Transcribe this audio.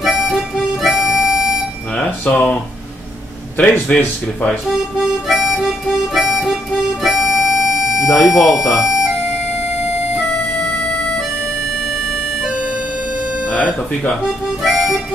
Né? São três vezes que ele faz. E daí volta. Então fica.